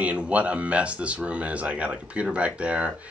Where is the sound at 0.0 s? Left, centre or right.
Right.